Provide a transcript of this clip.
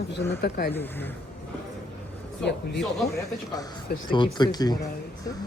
Вже не така людна, як влітку. Все ж таки всі Тут такі. збираються.